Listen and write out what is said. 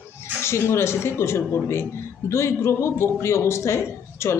সিংহ রাশিতে গোচর করবে। দুই গ্রহ বক্রী অবস্থায় চলে।